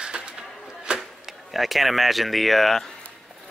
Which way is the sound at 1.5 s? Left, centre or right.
Centre.